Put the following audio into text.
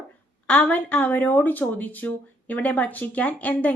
അവൻ അവരോട് ചോദിച്ചു, ഇവിടെ ഭക്ഷിക്കാൻ എന്തെങ്കിലും.